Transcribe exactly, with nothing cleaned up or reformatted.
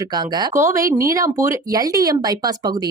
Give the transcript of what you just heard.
இருக்காங்க. Kovai Neelambur LTM bypass பகுதி.